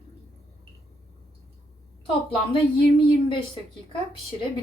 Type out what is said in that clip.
Toplamda 20-25 dakika pişirebilirsiniz.